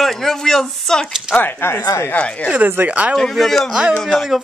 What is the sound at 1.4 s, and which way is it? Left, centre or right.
Speech, left.